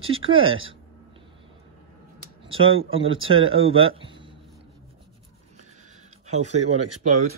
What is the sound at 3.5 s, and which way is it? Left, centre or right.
Speech, right.